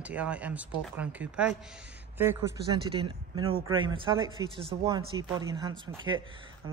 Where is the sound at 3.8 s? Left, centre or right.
Centre.